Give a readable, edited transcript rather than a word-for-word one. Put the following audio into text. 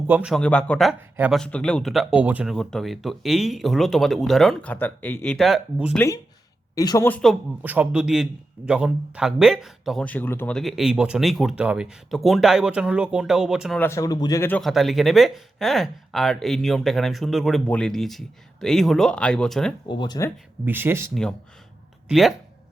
কম সঙ্গে বাক্যটা হ্যাঁ বাচক থাকলে উত্তরটা ও বচনে করতে হবে। তো এই হলো তোমাদের উদাহরণ খাতার। এটা বুঝলেই এই সমস্ত শব্দ দিয়ে যখন থাকবে তখন সেগুলো তোমাদেরকে এই বচনেই করতে হবে। তো কোনটা আই বচন হলো, কোনটা ও বচন হলো, আশা করি বুঝে গেছো, খাতা লিখে নেবে। হ্যাঁ, আর এই নিয়মটা এখানে আমি সুন্দর করে বলে দিয়েছি। তো এই হলো আই বচনের ও বচনের বিশেষ নিয়ম। ক্লিয়ার?